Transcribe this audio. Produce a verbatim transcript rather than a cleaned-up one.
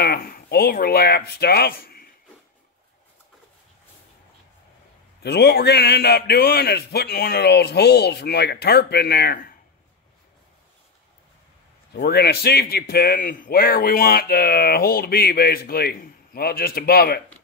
Overlap stuff. Because what we're gonna end up doing is putting one of those holes from like a tarp in there. So we're gonna safety pin where we want the hole to be, basically. Well, just above it.